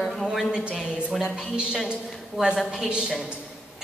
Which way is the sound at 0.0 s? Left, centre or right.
Centre.